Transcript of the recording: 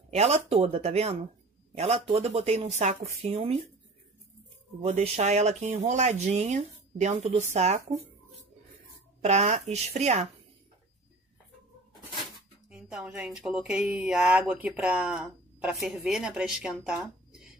Ela toda, tá vendo? Ela toda eu botei num saco filme. Vou deixar ela aqui enroladinha dentro do saco pra esfriar. Então, gente, coloquei a água aqui pra ferver, né? Pra esquentar.